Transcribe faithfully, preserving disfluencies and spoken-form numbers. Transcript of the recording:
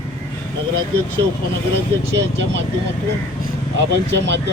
नगराध्यक्ष, उपनगराध्यक्ष यांच्या माध्यमातून, आबांच्या माध्यमातून.